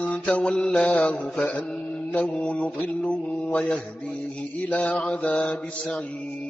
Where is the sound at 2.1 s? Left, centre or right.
Left.